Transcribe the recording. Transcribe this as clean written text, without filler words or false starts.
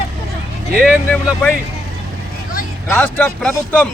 ఏఎన్ఎంలపై రాష్ట్ర ప్రభుత్వం.